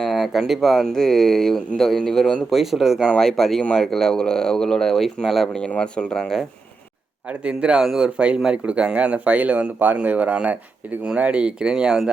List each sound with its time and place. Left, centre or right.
0.0 s speech: centre
2.5 s speech: centre
3.2 s speech: centre
5.5 s speech: left
7.4 s speech: centre